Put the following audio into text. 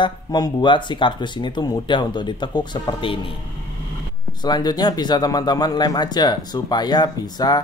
Membuat si kardus ini tuh mudah untuk ditekuk seperti ini. Selanjutnya bisa teman-teman lem aja supaya bisa